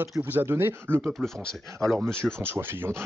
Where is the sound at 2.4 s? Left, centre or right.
Right.